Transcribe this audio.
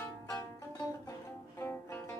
(no speech)